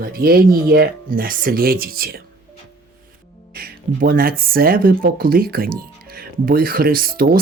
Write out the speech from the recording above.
Благословение наследите. Бо на це ви покликані, бо й Христос.